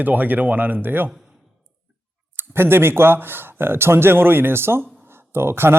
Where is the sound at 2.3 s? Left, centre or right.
Right.